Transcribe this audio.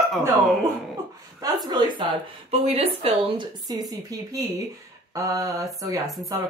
No, that's really sad. But we just filmed CCPP. So yeah, since that'll